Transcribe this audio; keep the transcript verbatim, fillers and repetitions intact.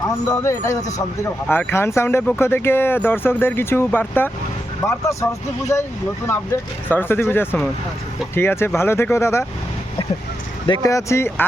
আনন্দ হবে, এটাই হচ্ছে সব থেকে ভালো। আর খান সাউন্ডের পক্ষ থেকে দর্শকদের কিছু বার্তা? বার্তা, সরস্বতী পূজায় নতুন আপডেট। সরস্বতী পূজার সময়। ঠিক আছে, ভালো থেকো দাদা। দেখতে পাচ্ছি।